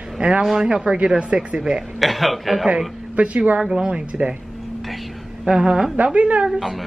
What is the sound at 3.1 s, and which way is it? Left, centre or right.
Speech, right.